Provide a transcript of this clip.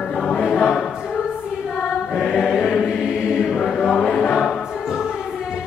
Going up to see the baby. We're going up to visit.